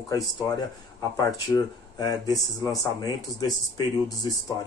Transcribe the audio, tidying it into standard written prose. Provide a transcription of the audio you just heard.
A história a partir desses lançamentos, desses períodos históricos.